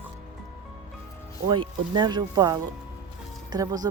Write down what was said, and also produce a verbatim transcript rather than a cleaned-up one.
Ой, одне вже впало. Треба забрати.